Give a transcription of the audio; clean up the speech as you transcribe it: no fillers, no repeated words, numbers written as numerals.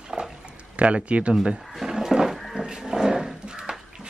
കലക്കിയിട്ടുണ്ട്.